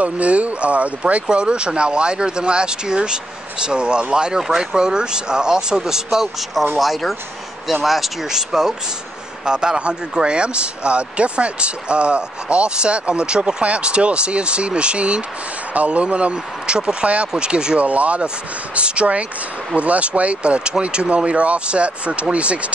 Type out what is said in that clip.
New, the brake rotors are now lighter than last year's, so lighter brake rotors. Also, the spokes are lighter than last year's spokes, about 100 grams. Different offset on the triple clamp, still a CNC machined aluminum triple clamp, which gives you a lot of strength with less weight, but a 22 millimeter offset for 2016.